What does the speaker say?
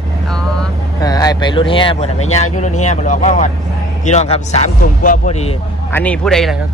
อ๋อ เออ อ้ายไปรถแห่พุ่นน่ะ ไปย่างอยู่รถแห่พุ่น ออกมาฮอด พี่น้องครับ 3 ทุ่มกว่าพอดี อันนี้ผู้ใดล่ะ